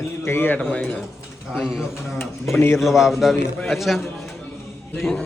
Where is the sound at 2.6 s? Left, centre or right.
Left.